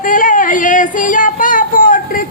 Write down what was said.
ஏசியப்பா போட்டு.